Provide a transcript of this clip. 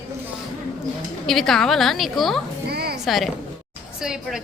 ఇవి కావాలా నీకు? సరే. సో ఇప్పుడు.